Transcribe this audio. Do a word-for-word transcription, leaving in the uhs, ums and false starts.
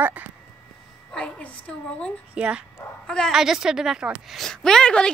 Alright, is it still rolling? Yeah. Okay. I just turned it back on. We are going to.